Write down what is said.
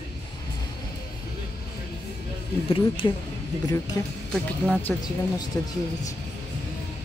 Брюки по 15,99.